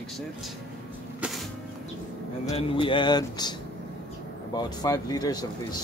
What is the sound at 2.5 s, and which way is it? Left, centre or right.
Speech, left.